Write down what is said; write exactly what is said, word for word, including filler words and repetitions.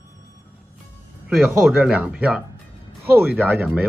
最后这两片厚一点也没。